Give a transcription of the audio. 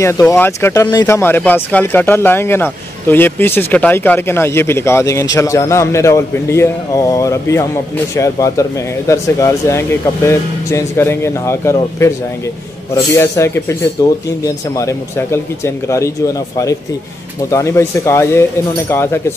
है। तो आज कटर नहीं था हमारे पास, कल कटर लाएंगे ना तो ये पीसेस कटाई करके ना ये भी लगा देंगे इंशाल्लाह। जाना हमने रावलपिंडी है और अभी हम अपने शहर बहादुर में हैं। इधर से घर जाएंगे, कपड़े चेंज करेंगे नहाकर और फिर जाएंगे। और अभी ऐसा है कि पिछले 2-3 दिन से हमारे मोटरसाइकिल की चेन गरारी जो है ना फारिग थी। मुल्तानी भाई से कहा, ये इन्होंने कहा था कि।